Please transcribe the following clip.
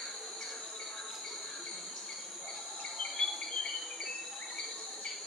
(no speech)